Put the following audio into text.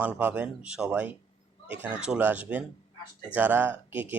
মাল পাবেন, সবাই এখানে চলে আসবেন। যারা কে কে।